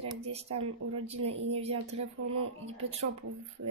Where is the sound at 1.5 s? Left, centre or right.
Centre.